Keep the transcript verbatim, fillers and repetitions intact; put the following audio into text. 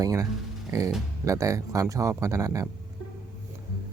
อย่างเงี้ยนะเออแล้วแต่ความชอบความถนัดนะครับ